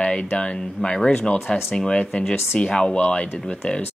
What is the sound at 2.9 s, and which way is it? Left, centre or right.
Speech, left.